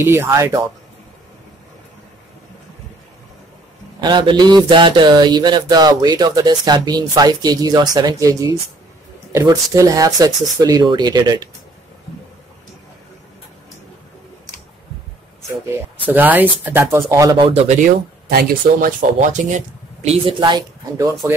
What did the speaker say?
High torque. And I believe that even if the weight of the disc had been 5 kgs or 7 kgs, it would still have successfully rotated it. So guys, that was all about the video. Thank you so much for watching it. Please hit like and don't forget.